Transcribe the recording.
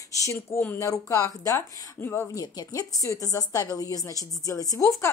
щенком на руках, да. Нет, нет, нет, все это заставил ее, значит, сделать Вовка.